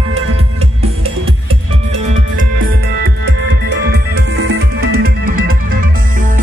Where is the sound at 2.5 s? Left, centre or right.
Right.